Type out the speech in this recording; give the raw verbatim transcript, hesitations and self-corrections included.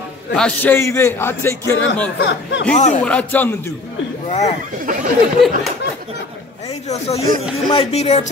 I shave it. I take care of that motherfucker. He do what I tell him to do. Right. Angel, so you, you might be there.